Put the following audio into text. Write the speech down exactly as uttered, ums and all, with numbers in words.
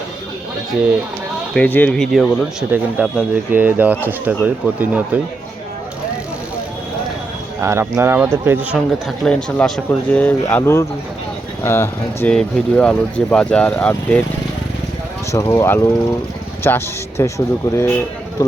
যে পেজের ভিডিওগুলো সেটা কিন্তু আপনাদেরকে দেওয়ার চেষ্টা করি প্রতিনিয়তই। আর আপনারা আমাদের পেজের সঙ্গে থাকলে ইনশাল্লাহ আশা করি যে আলুর যে ভিডিও, আলুর যে বাজার আপডেট সহ আলু চাষ থেকে শুরু করে।